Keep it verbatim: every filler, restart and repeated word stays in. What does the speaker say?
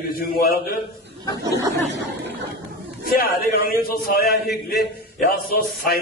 Hun må være død. Fjerde gangen så sa jeg hyggelig: Ja, så seint.